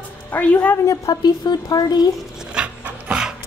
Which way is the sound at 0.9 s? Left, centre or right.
Left.